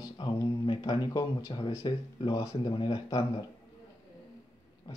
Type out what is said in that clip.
A un mecánico muchas veces lo hacen de manera estándar.